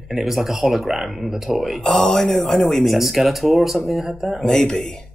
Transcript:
And it was like a hologram on the toy. Oh, I know what you mean. Is that Skeletor or something that had that? Maybe.